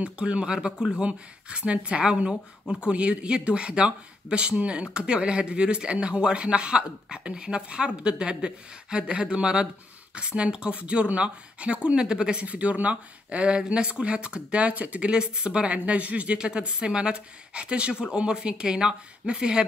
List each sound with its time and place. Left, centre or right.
0.0 s speech: right
12.4 s speech: right